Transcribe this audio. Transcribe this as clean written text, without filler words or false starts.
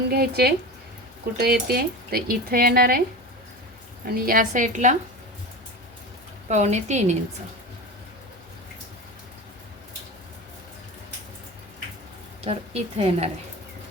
घ्यायचे. कुठं येते तर इथं येणार आहे आणि या साईडला 2.75 इंच, तर इथं येणार आहे.